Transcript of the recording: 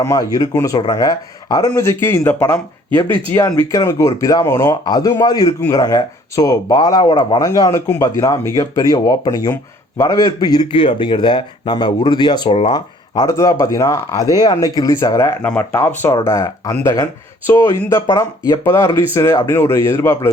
படமாக இருக்கும்னு சொல்கிறாங்க. அருண் விஜய்க்கு இந்த படம் எப்படி சியான் விக்ரமுக்கு ஒரு பிதாமகனோ அது மாதிரி இருக்குங்கிறாங்க. ஸோ பாலாவோட வணங்கானுக்கும் பார்த்தீங்கன்னா மிகப்பெரிய ஓப்பனிங்கும் வரவேற்பு இருக்குது அப்படிங்கிறத நம்ம உறுதியாக சொல்லலாம். அடுத்ததாக பார்த்தீங்கன்னா அதே அன்னைக்கு ரிலீஸ் ஆகிற நம்ம டாப் ஸ்டாரோட அந்தகன். ஸோ இந்த படம் எப்போ தான் ரிலீஸு அப்படின்னு ஒரு எதிர்பார்ப்பில்.